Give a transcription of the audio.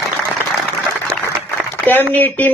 તેમની ટીમ.